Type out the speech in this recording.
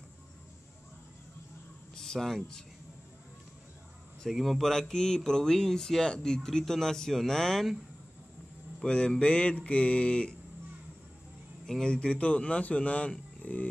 Sánchez. Seguimos por aquí, provincia, Distrito Nacional. Pueden ver que en el Distrito Nacional.